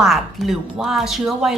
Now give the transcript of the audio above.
ัดหรือว่าเชื้อไว